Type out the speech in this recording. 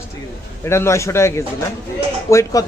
এটা 900 টাকা কেজি না? ওয়েট কত?